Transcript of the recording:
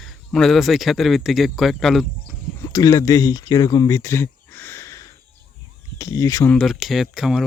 মনে যাচ্ছে ক্ষেতের ভিতরে গিয়ে কয়েকটা আলু তুললে দেখি কিরকম ভিতরে, কি সুন্দর ক্ষেত খামার।